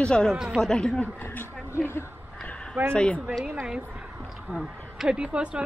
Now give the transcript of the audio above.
Saurabh, for that. सही है. Very nice. हाँ. 31st.